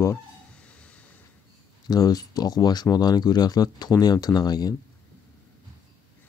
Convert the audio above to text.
Bor. Oqbosh modani ko'ryapsizlar, to'ni ham tiniq ekan.